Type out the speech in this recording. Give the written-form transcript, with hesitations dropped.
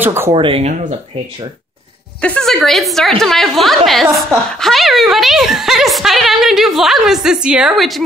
Recording. That was a picture. This is a great start to my Vlogmas. Hi, everybody. I decided I'm going to do Vlogmas this year, which